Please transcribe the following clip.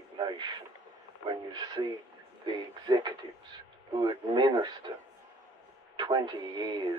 Nation, when you see the executives who administer 20 years.